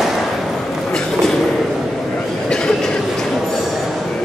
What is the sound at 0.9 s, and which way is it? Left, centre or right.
Train, centre.